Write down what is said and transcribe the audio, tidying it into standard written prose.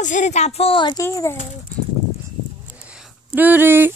Hit that pole, Duty.